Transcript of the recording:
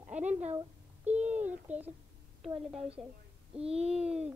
I don't know. Ew, look, there's a toilet also. Ew.